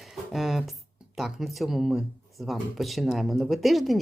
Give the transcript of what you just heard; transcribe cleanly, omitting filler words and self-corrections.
Так, на цьому ми з вами починаємо новий тиждень.